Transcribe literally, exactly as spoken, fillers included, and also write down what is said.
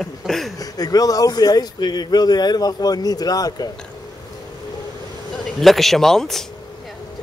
Ik wilde over je heen springen, ik wilde je helemaal gewoon niet raken. Lekker charmant.